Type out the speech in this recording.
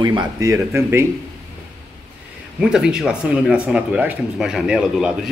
Em madeira também. Muita ventilação e iluminação naturais, temos uma janela do lado de